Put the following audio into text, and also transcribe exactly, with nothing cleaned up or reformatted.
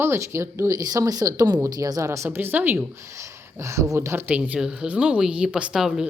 Палички, от, ну, і саме с- тому от я зараз обрізаю е, от, гортензію, знову її поставлю.